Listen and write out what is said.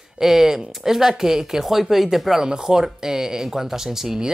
Es verdad que el Huawei P20 Pro a lo mejor en cuanto a sensibilidad